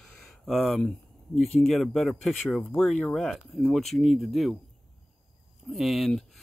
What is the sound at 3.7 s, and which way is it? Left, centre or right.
Speech, centre.